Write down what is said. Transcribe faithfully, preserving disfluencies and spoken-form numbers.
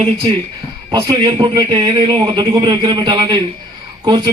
నుంచి first airport పెట్టే ఏరియాలో ఒక దొడ్డి కొమరయ్య విగ్రహం పెట్టాలని కోరుచు.